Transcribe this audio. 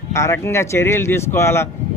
ఆ రకంగా చర్యలు తీసుకోవాలా.